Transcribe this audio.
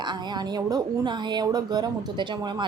आहे आणि एवढं ऊन आहे, एवढं गरम होतं, त्याच्यामुळे.